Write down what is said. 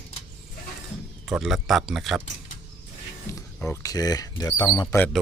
กดแล้วตัดนะครับ โอเค เดี๋ยวต้องมาเปิดดู